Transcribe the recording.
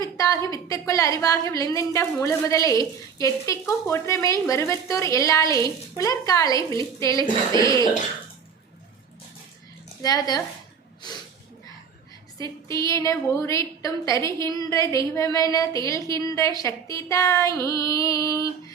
வித்தாகி வித்துக்குள் அறிவாகி விளைந்தின்ற மூல முதலே எத்திக்கும் போற்றுமேல் மருவத்தூர் எல்லாலே புலர்காலை விழித்தெழுகவே. அதாவது சித்தியென ஓரிட்டும் தருகின்ற தெய்வமென தேழ்கின்ற சக்தி தாயே.